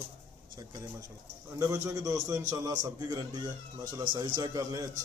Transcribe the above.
Check करें माशाल्लाह। अंडे बच्चों की दोस्तों इंशाल्लाह सबकी गारंटी है माशाल्लाह। साइज चेक कर लें।